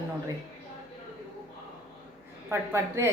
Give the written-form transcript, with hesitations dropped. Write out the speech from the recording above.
ನೋಡ್ರಿ, ಪಟ್ ಪಟ್ರಿ.